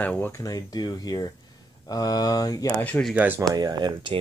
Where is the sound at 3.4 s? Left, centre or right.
Right.